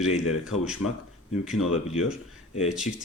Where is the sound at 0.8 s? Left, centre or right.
Left.